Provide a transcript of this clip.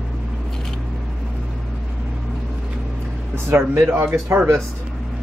This is our mid-August harvest.